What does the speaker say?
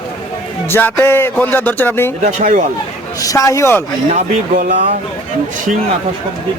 যাতে কোন জাত ধরছেন আপনি? এটা সাইওয়াল। শাহিওয়াল। নাভি, গলা, শিং, মাথা সব দিক।